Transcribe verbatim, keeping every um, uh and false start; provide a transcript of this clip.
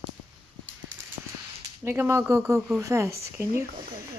Make them all go, go, go fast. Can you?